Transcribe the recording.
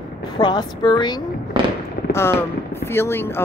Prospering, feeling